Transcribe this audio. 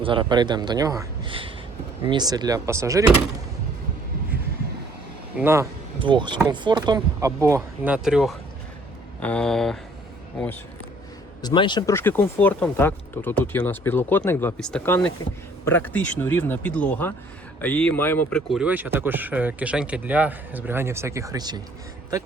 Зараз перейдемо до нього. Місце для пасажирів. На двох з комфортом або на трьох ось, з меншим трошки комфортом. Так? Тобто тут є у нас підлокотник, два підстаканники, практично рівна підлога. І маємо прикурювач, а також кишеньки для зберігання всяких речей. Так.